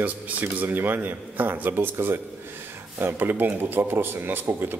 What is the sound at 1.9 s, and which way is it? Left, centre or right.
Speech, right.